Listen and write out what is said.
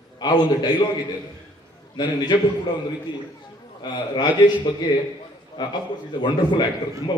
ಆ ಒಂದು ಡೈಲಾಗ್ ಇದೆ ಅದು ನನಗೆ ನಿಜಕ್ಕೂ ಕೂಡ ಒಂದು ರೀತಿ ರಾಜೇಶ್ ಬಗ್ಗೆ, of course is a wonderful actor, ತುಂಬಾ.